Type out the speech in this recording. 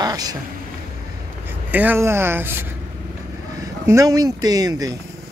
Baixa, elas não entendem.